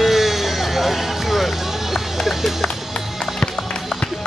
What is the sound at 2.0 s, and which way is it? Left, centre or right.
Run, centre.